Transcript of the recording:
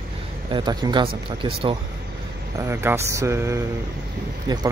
takim gazem. Tak, jest to gaz, niech